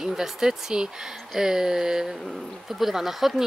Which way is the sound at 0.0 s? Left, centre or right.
Centre.